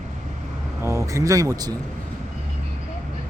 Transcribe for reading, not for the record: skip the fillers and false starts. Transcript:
굉장히 멋진.